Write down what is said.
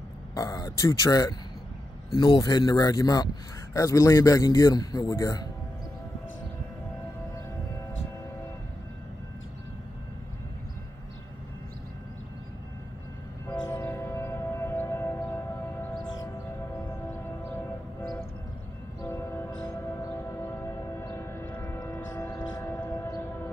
Two track north heading to Rocky Mount. As we lean back and get them, here we go.